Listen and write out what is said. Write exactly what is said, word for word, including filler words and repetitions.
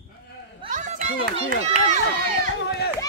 Sugar, sugar.